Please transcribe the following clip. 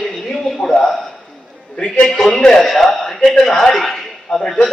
ನೀವು ಕೂಡ ಕ್ರಿಕೆಟ್ ಒಂದೇ ಅಲ್ಲ, ಕ್ರಿಕೆಟ್ ಅನ್ನು ಆಡಿ, ಅದರ ಜೊತೆ.